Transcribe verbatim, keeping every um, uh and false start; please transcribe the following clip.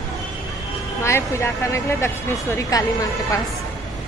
माए पूजा करने के लिए दक्षिणेश्वरी काली माँ के पास।